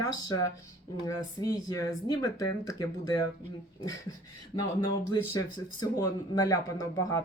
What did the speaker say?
Свій знімете, ну, таке буде на обличчя всього наляпано багато.